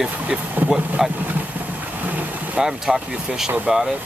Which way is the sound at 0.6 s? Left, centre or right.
Right.